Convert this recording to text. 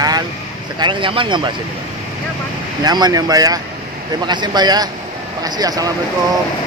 Sekarang nyaman nggak Mbak sini, Mbak? Nyaman. Nyaman ya Mbak ya. Terima kasih Mbak ya. Terima kasih. Assalamualaikum.